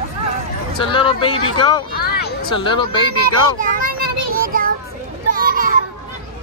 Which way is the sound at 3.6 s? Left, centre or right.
Right.